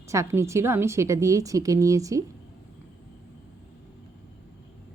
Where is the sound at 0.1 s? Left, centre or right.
Centre.